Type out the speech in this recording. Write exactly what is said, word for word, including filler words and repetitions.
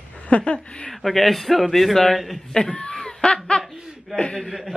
Okay, so these are.